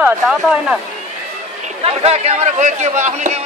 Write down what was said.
जाऊ त होइन। क्यामेरा गयो के भयो? आफ्नै।